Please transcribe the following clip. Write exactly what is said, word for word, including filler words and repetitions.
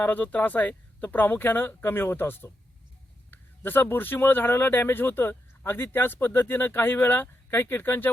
जो त्रास आहे तो प्रामुख्यानं कमी होत असतो. जसं बुरशीमुळे झाडाला डॅमेज होतं, अगदी त्याच पद्धतीनं काही वेळा काही कीटकांच्या.